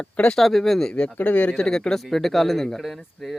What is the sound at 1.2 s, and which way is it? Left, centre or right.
Speech, left.